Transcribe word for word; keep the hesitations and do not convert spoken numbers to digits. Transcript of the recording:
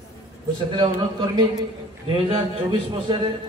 ମୁଁ ସେଥିରେ ଅନୁରୋଧ କରିବି, ଦୁଇ ହଜାର ଚବିଶ ମସିହାରେ।